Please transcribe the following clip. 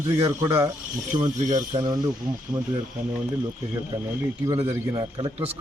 ముఖ్యమంత్రి గారు కూడా, ముఖ్యమంత్రి గారు కానివ్వండి, ఉప ముఖ్యమంత్రి గారు కానివ్వండి, లోకేష్ గారు కానివ్వండి, ఇటీవల జరిగిన కలెక్టర్స్